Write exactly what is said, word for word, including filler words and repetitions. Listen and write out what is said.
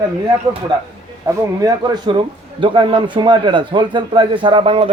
মিয়াকোর product এবং মিয়াকোরের showroom, দোকানের নাম সুমা ট্রেডার্স। হোলসেল প্রাইসে সারা বাংলাদেশ।